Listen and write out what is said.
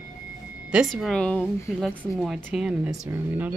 This room, he looks more tan in this room. You notice?